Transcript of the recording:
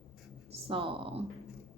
สอง